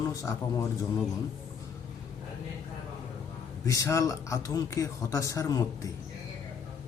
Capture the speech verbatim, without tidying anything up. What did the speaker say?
মানুষ, আপামর জনগণ বিশাল আতঙ্কে, হতাশার মধ্যে।